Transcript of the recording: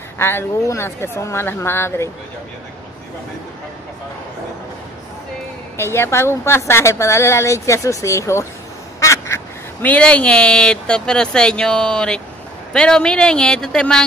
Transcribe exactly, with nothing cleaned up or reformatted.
Algunas que son malas madres. Ella viene exclusivamente para un pasaje para venir para Ella paga un pasaje para darle la leche a sus hijos. Miren esto, pero señores. Pero miren esto, este man.